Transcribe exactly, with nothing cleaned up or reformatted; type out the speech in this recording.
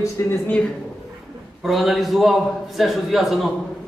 Ти не зміг, проаналізував все, що зв'язано.